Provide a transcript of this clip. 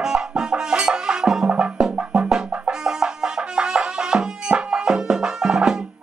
(no speech)